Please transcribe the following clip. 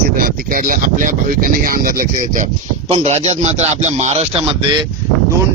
तिकडल्या आपल्या भाविकांनी हे अंदाज लक्षात घ्यायचा. पण राज्यात मात्र आपल्या महाराष्ट्रामध्ये 2.